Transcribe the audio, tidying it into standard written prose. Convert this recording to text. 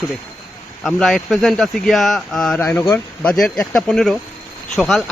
আমরা at present আছি গিয়া রায়নগর, বাজের 1:15 সকাল।